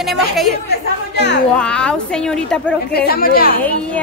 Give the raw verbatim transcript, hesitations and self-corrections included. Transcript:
Tenemos que ir. Wow, señorita, pero qué bella.